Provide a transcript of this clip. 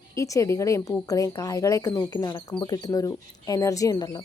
ഈ ചെടികളെയും പൂക്കളെയും കായ്കളെയൊക്കെ നോക്കി നടക്കുമ്പോൾ കിട്ടുന്നൊരു എനർജി ഉണ്ടല്ലോ.